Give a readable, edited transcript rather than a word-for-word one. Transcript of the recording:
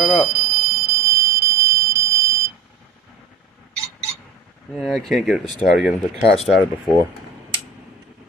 Up. Yeah, I can't get it to start again. The car started before.